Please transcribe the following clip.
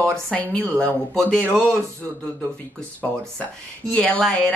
Sforza em Milão, o poderoso Ludovico Sforza. E ela era